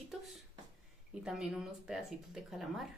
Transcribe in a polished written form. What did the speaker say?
Y también unos pedacitos de calamar.